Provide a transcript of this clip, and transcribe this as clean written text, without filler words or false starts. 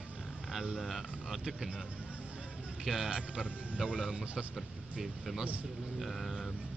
على عاتقنا كأكبر دولة مستثمر في مصر.